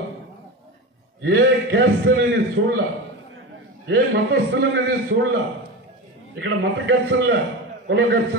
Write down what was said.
ఏ caste అనేది చూడలే, ఏ మతస్థులనేది చూడలే. ఇక్కడ మత ఘర్షణలే, కుల ఘర్షణ.